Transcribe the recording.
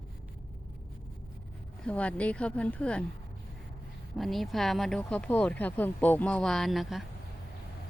สวัสดีค่ะเพื่อนๆ วันนี้พามาดูข้าวโพดค่ะ เพิ่งปลูกเมื่อวานนะคะ